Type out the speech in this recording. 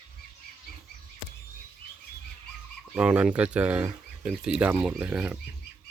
นอกนั้นก็จะเป็นสีดำหมดเลยนะครับ